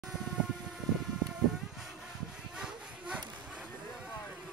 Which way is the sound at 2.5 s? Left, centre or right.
Centre.